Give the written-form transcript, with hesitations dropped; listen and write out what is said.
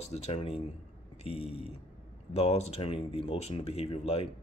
Determining the laws determining the motion and behavior of light.